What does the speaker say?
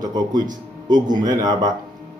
Kɔtɔkɔ coach Ogum ɛna aba.